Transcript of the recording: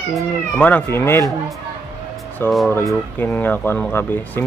Female. Amo nang female. So Ryukin nga kuan mo kabi.